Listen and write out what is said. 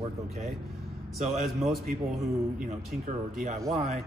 Work okay. So as most people who, you know, tinker or DIY,